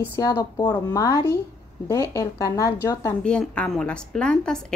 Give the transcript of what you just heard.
Iniciado por Mari de el canal Yo También Amo las Plantas.